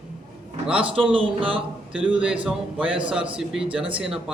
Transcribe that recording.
రాష్ట్రంలో ఉన్న తెలుగుదేశం, వైఎస్ఆర్సీపీ, జనసేన.